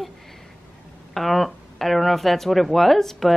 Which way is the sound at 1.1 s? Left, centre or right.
Centre.